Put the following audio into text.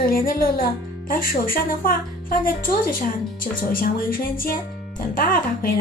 可怜的乐乐把手上的画放在桌子上，就走向卫生间，等爸爸回来。